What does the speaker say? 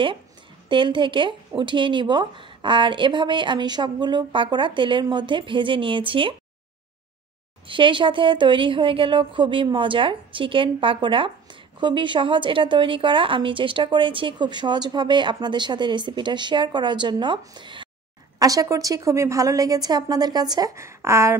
তেল থেকে উঠিয়ে নিব। আর এভাবেই আমি সবগুলো পাকোড়া তেলের মধ্যে ভেজে নিয়েছি। সেই সাথে তৈরি হয়ে গেল খুবই মজার চিকেন পাকোড়া। খুবই সহজ এটা তৈরি করা। আমি চেষ্টা করেছি খুব সহজভাবে আপনাদের সাথে রেসিপিটা শেয়ার করার জন্য। আশা করছি খুবই ভালো লেগেছে আপনাদের কাছে। আর